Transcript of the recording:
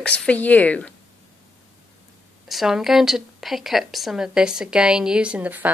For you. So I'm going to pick up some of this again using the